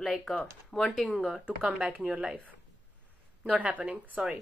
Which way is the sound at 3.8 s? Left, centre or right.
Right.